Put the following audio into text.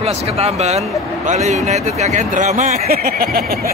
Plus ketambahan Bali United kakean drama.